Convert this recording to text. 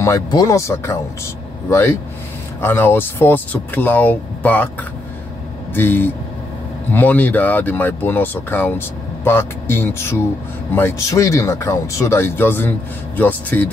My bonus account, right? And I was forced to plow back the money that I had in my bonus account back into my trading account so that it doesn't just stay.